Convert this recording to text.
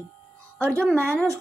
और जब मैंने उसको